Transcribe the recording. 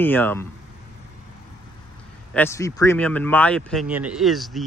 SV Premium, in my opinion, is the